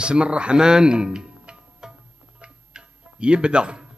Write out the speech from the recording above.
اسم الرحمن يبدأ.